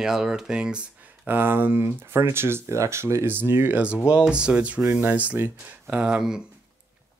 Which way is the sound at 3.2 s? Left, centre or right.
Right.